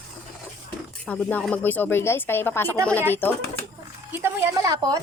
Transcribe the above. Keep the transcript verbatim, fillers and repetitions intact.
Pagod na ako mag voice over, guys, kaya ipapasa ko muna dito. Kita mo yan, malapot?